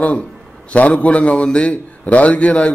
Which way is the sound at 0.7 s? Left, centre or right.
Left.